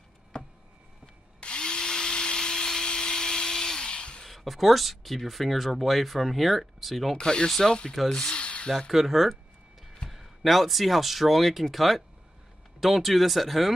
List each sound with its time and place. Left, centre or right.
0.3 s a sound: left
1.4 s drill: left
4.2 s speech: centre
7.2 s speech: centre
7.4 s speech: centre
8.1 s speech: left
8.9 s speech: centre